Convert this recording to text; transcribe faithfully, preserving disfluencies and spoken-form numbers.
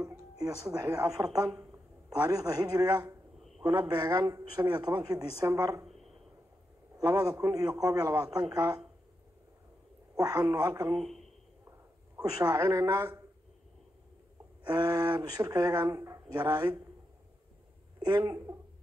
Iyo saddex iyo afartan taariikhda hijriga, kuna beegan shan iyo tobankii Disembar labada kun iyo koob iyo labaatanka, waxaanu halkan ku shaacinaynaa shirkayagan jaraa-id in.